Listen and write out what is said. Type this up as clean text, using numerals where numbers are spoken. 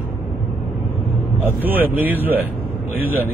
A tu je, blizu je. Blizu je.